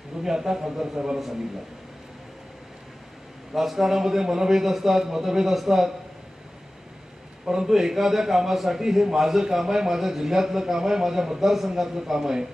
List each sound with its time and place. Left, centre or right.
0.2 s a man's voice: centre
3.5 s a man's voice: centre
7.4 s a man's voice: centre